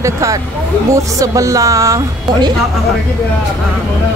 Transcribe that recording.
Dekat booth sebelah ni.